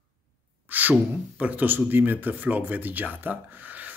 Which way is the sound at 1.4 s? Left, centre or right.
Right.